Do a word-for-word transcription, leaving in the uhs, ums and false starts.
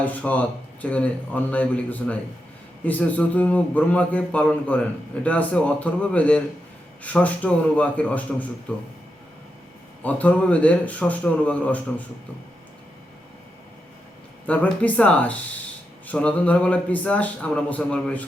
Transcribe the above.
সৎ, সেখানে অন্যায় বলে কিছু নাই। ঈশ্বর চতুর্মুখ ব্রহ্মাকে পালন করেন। এটা আছে অথর্ববেদের ষষ্ঠ অনুবাকের অষ্টম সূক্ত। অথর্ববেদের ষষ্ঠ অনুবাকের অষ্টম সূক্ত। তারপরে পিশাচ, সনাতন ধর্ম বলে পিশাচ, আমরা মুসলমান বলি।